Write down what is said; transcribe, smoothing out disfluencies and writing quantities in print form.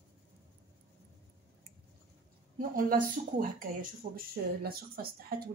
Non, on la secoue هكايا، شوفوا باش la surface تاعها.